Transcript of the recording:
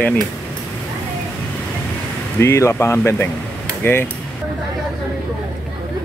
TNI di lapangan Benteng. Oke.